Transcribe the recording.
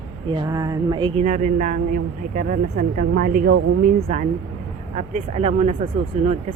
Yan, maigi na rin lang yung may karanasan kang maligaw kung minsan. At least alam mo na sa susunod. Kasi